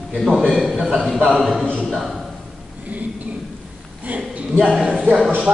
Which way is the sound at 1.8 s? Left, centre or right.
Centre.